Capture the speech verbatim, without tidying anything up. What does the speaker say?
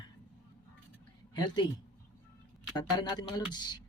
Healthy. Tadtarin natin mga lods.